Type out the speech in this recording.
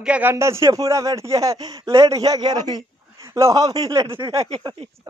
क्या घंटा चाहिए, पूरा बैठ गया है, लेट गया क्या रही, लोहा भी लेट गया क्या रही।